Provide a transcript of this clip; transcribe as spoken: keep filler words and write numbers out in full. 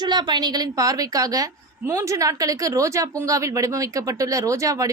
சுற்றுலா பயணிகளின் பார்வைக்காக மூன்று நாட்களுக்கு ரோஜா பூங்காவில் வடிவமைக்கப்பட்டுள்ள ரோஜா வடி.